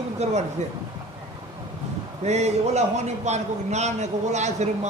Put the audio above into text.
કરવાની છે. તે ઓલા હોની પાન કોઈક ના ને કોઈક ઓલા આશ્રમમાં.